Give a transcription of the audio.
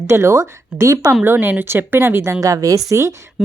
మధ్యలో దీపంలో నేను చెప్పిన విధంగా వేసి.